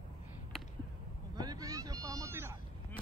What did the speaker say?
Con Felipe dice, podemos tirar.